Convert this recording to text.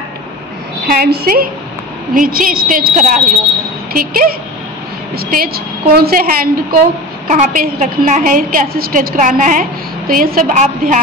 Hand से नीचे stretch करा रही हूँ, ठीक है। स्ट्रेच कौन से हैंड को कहाँ पे रखना है, कैसे स्ट्रेच कराना है, तो ये सब आप ध्यान।